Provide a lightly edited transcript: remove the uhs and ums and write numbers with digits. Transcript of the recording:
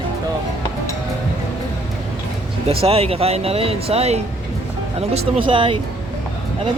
Ito. Si Dasay, kakain na rin. Sai, anong gusto mo, Sai? Anong